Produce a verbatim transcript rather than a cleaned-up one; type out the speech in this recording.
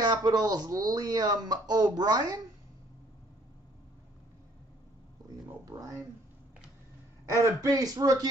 Capitals, Liam O'Brien. Liam O'Brien. And a base rookie.